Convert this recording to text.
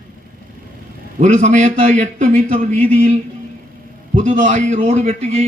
ഒരു സമയത്ത് 8 മീറ്റർ വീതിയിൽ പുതുതായി റോഡ് വെട്ടുകയും.